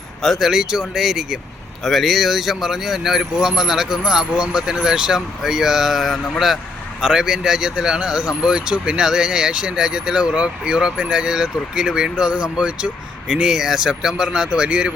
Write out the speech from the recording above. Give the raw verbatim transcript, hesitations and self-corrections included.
അത് തെളിയിച്ചു കൊണ്ടേയിരിക്കും. ആ വലിയ ജ്യോതിഷം പറഞ്ഞു, ഇന്ന ഒരു ഭൂകമ്പം നടക്കുന്നു, ആ ഭൂകമ്പത്തിന് ശേഷം ഈ, ആ, നമ്മുടെ അറേബ്യൻ രാജ്യത്തിലാണ് അത് സംഭവിച്ചു. പിന്നെ അത് കഴിഞ്ഞ് ഏഷ്യൻ രാജ്യത്തിലെ യൂറോപ്പ് യൂറോപ്യൻ രാജ്യത്തിലെ തുർക്കിയിൽ വീണ്ടും അത് സംഭവിച്ചു. ഇനി ആ, സെപ്റ്റംബറിനകത്ത് വലിയൊരു.